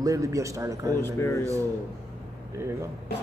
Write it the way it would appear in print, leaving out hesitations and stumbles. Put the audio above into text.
Literally be a starter card. Foolish Burial. There you go.